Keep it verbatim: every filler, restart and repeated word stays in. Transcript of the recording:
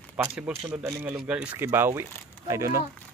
Possible sunod ani nga lugar is Kibawe. I don't know.